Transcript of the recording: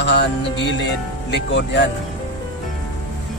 Gilid, likod yan.